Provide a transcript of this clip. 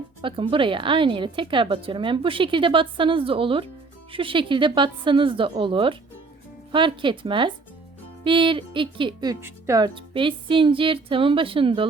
Bakın buraya aynı yere tekrar batıyorum. Yani bu şekilde batsanız da olur. Şu şekilde batsanız da olur. Fark etmez. 1, 2, 3, 4, 5 zincir. Tığımın başını.